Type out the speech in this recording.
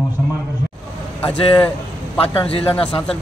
સન્માન કરશે. આજે પાટણ જિલ્લાના સાંતલપુર.